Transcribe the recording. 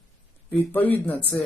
Відповідно, це